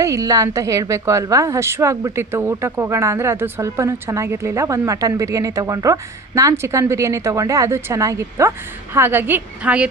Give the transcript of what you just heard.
ಇಲ್ಲ ಅಂತ ಹೇಳಬೇಕು ಅಲ್ವಾ. ಹಶ್ವಾಗ್ಬಿಟ್ಟಿತ್ತು, ಊಟಕ್ಕೆ ಹೋಗೋಣ ಅಂದರೆ ಅದು ಸ್ವಲ್ಪನೂ ಚೆನ್ನಾಗಿರಲಿಲ್ಲ. ಒಂದು ಮಟನ್ ಬಿರಿಯಾನಿ ತೊಗೊಂಡ್ರು, ನಾನು ಚಿಕನ್ ಬಿರಿಯಾನಿ ತೊಗೊಂಡೆ, ಅದು ಚೆನ್ನಾಗಿತ್ತು. ಹಾಗಾಗಿ ಹಾಗೆ.